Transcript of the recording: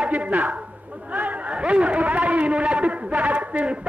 جدنا الحسين لا تتبع.